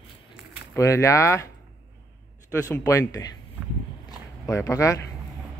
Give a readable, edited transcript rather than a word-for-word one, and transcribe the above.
Por allá, esto es un puente. Voy a apagar.